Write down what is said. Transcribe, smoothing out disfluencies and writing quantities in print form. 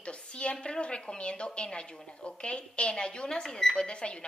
Siempre los recomiendo en ayunas, ¿ok? En ayunas y después desayunar.